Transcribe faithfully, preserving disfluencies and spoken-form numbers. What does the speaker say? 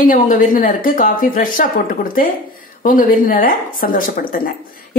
நீங்க உங்க விருந்தினருக்கு காஃபி ஃப்ரெஷ்ஷா போட்டு கொடுத்து உங்க விருந்தினரை சந்தோஷப்படுத்துங்க.